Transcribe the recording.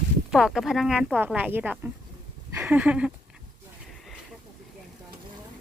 ปอกกับพนักงานปอกหลายอยู่ดอก